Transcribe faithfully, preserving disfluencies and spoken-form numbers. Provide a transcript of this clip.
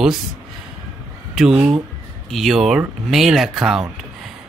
To your mail account.